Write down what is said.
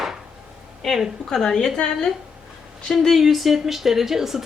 Evet, bu kadar yeterli. Şimdi 170 derece ısıtacağım.